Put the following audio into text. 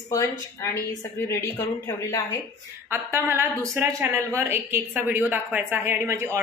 Sponge आणि सगळी ready करून ठेवलेलं आहे. आत्ता मला दुसऱ्या चॅनलवर एक केकचा व्हिडिओ दाखवायचा आहे आणि माझी.